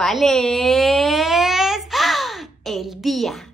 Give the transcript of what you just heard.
Es el día.